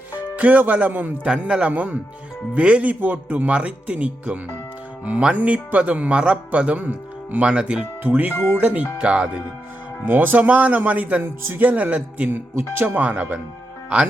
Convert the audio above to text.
கேவலமும் தன்னலமும் வேலி போட்டு மறைத்து நிற்கும். மன்னிப்பதும் மறப்பதும் மனதில் துளிகூட நிற்காது. மோசமான மனிதன் சுயநலத்தின் உச்சமானவன்.